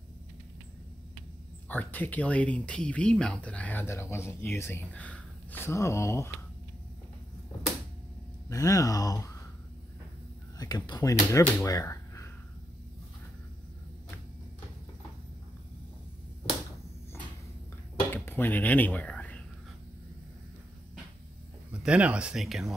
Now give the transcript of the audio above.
Articulating TV mount that I had that I wasn't using. So now I can point it everywhere. I can point it anywhere. But then I was thinking, well,